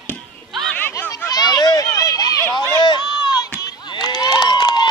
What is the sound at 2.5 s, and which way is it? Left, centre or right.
Run, left.